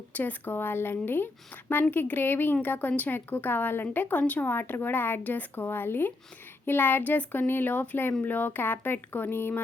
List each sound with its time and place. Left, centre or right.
0.1 s speech: left